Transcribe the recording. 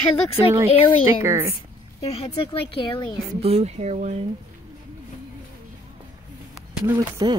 It looks like aliens. Thicker. Their heads look like aliens. This blue hair one. Look, what's this?